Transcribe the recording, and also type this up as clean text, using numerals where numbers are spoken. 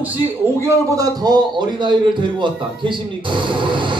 혹시 5개월보다 더 어린아이를 데리고 왔다 계십니까?